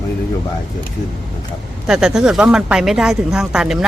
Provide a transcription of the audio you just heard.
มีนโยบายเกิดขึ้นนะครับ แต่ถ้าเกิดว่ามันไปไม่ได้ถึงทางตันเนี่ย